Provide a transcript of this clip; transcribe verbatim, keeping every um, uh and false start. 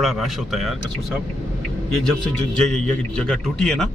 बड़ा रश होता है यार कसम साहब, ये जब से जो ये जगह टूटी है ना।